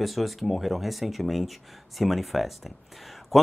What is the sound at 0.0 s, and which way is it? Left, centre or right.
Speech, centre.